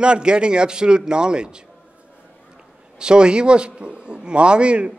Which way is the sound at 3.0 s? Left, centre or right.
Centre.